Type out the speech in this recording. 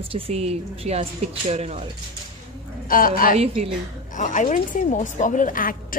To see Shriya's picture and all. So how are you feeling? I wouldn't say most popular actress.